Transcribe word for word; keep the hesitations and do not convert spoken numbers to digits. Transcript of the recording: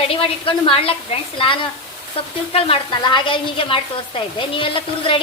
Ready ಮಾಡಿ ಇಟ್ಕೊಂಡು ಮಾಡ್ಲಕ್ಕೆ ಫ್ರೆಂಡ್ಸ್. ನಾನು ಸ್ವಲ್ಪ ತಿಳ್ಕೊಂಡು ಮಾಡ್ತೀನಲ್ಲ, ಹಾಗಾಗಿ ಹೀಗೆ ಮಾಡಿ ತೋರಿಸ್ತಾ ಇದ್ದೆ. ನೀವೆಲ್ಲ ತುರಿದು ರೆಡಿ.